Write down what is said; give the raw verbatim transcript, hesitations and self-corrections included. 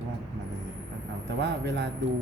วดมาเลยเอาแต่ว่าเวลาดู